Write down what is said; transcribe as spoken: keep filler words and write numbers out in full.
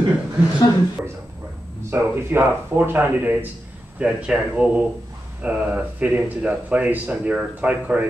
For example, right? So if you have four candidates that can all uh, fit into that place and they're type correct.